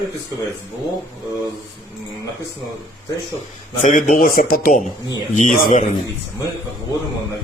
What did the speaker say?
Пісковець було написано те, що Це відбулося потім, Ні, її звернення. правильно, дивіться, ми говоримо на